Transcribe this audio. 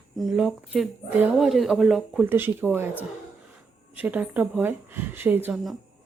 Lock যে দেওয়া আছে, আবার লক খুলতে শিখেও গেছে, সেটা একটা ভয়, সেই জন্য।